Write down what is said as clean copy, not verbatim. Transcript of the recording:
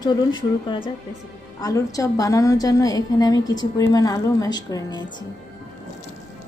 চলুন শুরু করা যাক রেসিপি। আলুর চপ বানানোর জন্য এখানে আমি কিছু পরিমাণ আলু ম্যাশ করে নিয়েছি।